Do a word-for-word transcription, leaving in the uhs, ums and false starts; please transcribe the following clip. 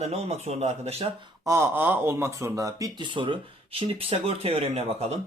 Ne olmak zorunda arkadaşlar? A A olmak zorunda. Bitti soru. Şimdi Pisagor teoremine bakalım.